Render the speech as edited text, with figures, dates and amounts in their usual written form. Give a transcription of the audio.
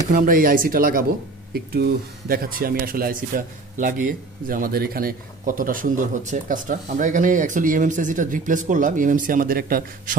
এখন আমরা এই আইসিটা লাগাবো, একটু দেখাচ্ছি আমি আসলে আইসিটা লাগিয়ে যে আমাদের এখানে কতটা সুন্দর হচ্ছে কাজটা। আমরা এখানে অ্যাকচুয়ালি ইএমএমসি আইসিটা রিপ্লেস করলাম। ইএমএমসি আমাদের একটা